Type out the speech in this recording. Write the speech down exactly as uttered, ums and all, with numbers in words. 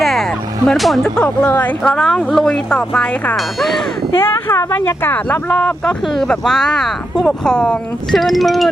ดดเหมือนฝนจะตกเลย เราต้องลุยต่อไปค่ะ เนี่ยนะคะบรรยากาศรอบๆก็คือแบบว่าผู้ปกครองชื่นมื่น.